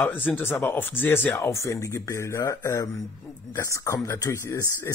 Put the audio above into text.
Sind es aber oft sehr, sehr aufwendige Bilder. Das kommt natürlich, ist